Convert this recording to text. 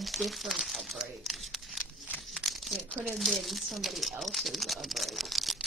Different Upright. It could have been somebody else's upright.